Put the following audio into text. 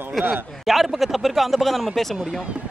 யார் பக்கம் தப்பு இருக்கோ அந்த பக்கம் தான் நம்ம பேச முடியும்.